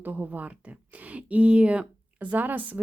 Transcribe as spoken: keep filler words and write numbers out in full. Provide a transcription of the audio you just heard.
Того варте. І зараз ви.